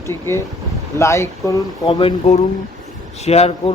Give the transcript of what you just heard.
টিকে লাইক করুন, কমেন্ট করুন, শেয়ার করুন।